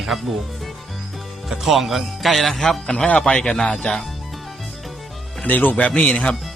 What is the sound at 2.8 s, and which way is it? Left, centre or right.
Speech, centre.